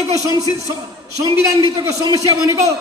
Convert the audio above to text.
संविधानभित्रको समस्या भनेको।